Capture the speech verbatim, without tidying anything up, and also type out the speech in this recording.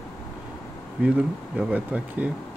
Vidro já vai estar aqui.